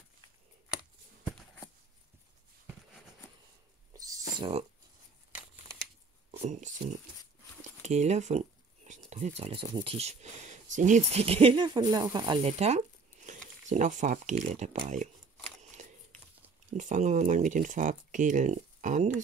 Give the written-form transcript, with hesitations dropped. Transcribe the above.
So. Das sind die Gele von... Was ist denn jetzt alles auf dem Tisch? Das sind jetzt die Gele von Laura Aletta. Sind auch Farbgele dabei. Dann fangen wir mal mit den Farbgelen an.